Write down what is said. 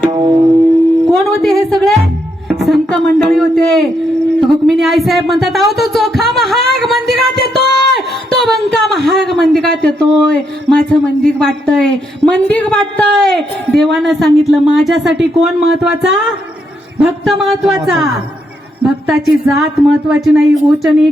कोण होते हे सगळे? संत मंडळी होते. रुक्मिणी आई साहेब म्हणतात, अहो तो चोखा महाग मंदिरात येतोय, तो बंका महाग मंदिरात येतोय, माझं मंदिर वाटतंय, मंदिर वाटतंय. देवानं सांगितलं, माझ्यासाठी कोण महत्वाचा? भक्त महत्वाचा. भक्ताची जात महत्वाची नाही, उच्च.